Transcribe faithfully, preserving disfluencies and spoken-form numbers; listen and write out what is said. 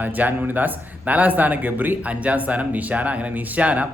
ജാൻമോണി ദാസ്, നാലാം സ്ഥാനം ഗബ്രി, അഞ്ചാം സ്ഥാനം നിഷാന. അങ്ങനെ നിഷാന.